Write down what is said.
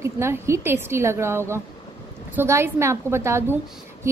कितना ही टेस्टी लग रहा होगा। सो गाइस, मैं आपको बता दूं कि